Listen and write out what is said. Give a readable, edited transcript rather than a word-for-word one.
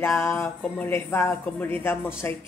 Hola, ¿cómo les va? ¿Cómo le damos aquí?